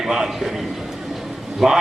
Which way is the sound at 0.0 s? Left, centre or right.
Centre.